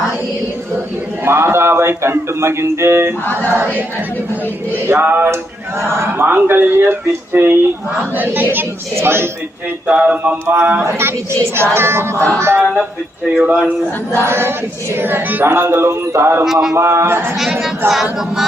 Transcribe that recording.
மாதாவை கண்டு மகிழ்ந்தேன். யான் மாங்கல்ய பிச்சை பிச்சை தாரும் அம்மா. சந்தான பிச்சையுடன் தனங்களும் தாரும் அம்மா.